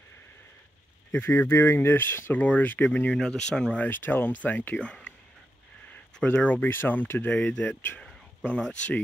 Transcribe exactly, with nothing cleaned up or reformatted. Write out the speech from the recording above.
If you're viewing this, the Lord has given you another sunrise. Tell him thank you. For there will be some today that will not see.